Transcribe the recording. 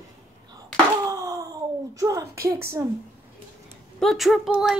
Oh, drop kicks him. But Triple